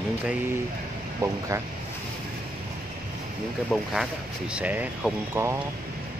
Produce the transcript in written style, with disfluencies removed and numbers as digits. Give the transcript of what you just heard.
Những cái bông khác thì sẽ không có.